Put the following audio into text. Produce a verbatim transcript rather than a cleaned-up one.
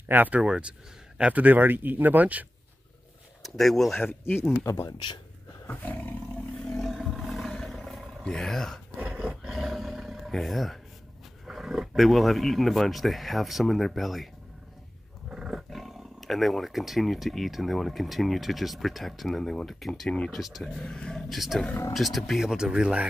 Afterwards, after they've already eaten a bunch, they will have eaten a bunch. Yeah. Yeah. They will have eaten a bunch. They have some in their belly. And they want to continue to eat, and they want to continue to just protect, and then they want to continue just to, just to, just to be able to relax.